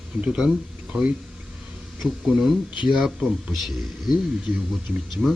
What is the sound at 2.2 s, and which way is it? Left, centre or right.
Speech, centre.